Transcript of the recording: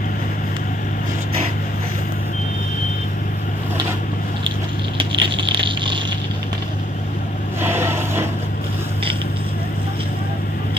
(no speech)